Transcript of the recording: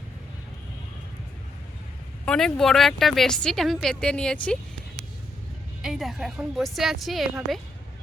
অনেক বড় একটা বেডশিট আমি পেতে নিয়েছি। এই দেখো এখন বসে আছি এভাবে।